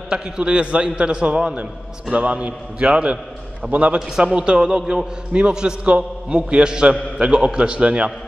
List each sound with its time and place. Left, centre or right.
0.1 s a man's voice: right
3.6 s a man's voice: right
4.2 s a man's voice: right